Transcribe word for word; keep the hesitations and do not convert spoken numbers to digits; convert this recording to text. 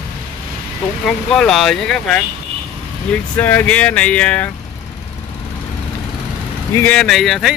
Cũng không có lời nha các bạn. Như ghe này, như ghe này thấy.